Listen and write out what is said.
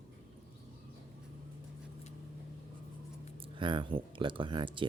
56 แล้วก็ 57